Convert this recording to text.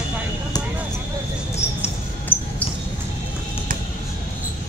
(no speech)